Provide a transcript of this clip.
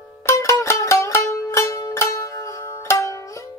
(no speech)